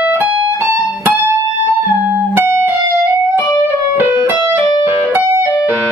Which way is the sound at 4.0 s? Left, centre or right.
Right.